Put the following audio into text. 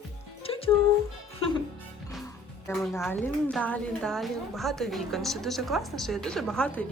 Тю-тю. Йдемо далі, далі, далі. Багато вікон. Що дуже класно, що є дуже багато.